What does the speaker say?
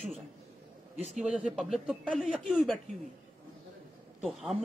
हैं, जिसकी वजह से पब्लिक तो पहले यकी हुई बैठी हुई है। तो हम।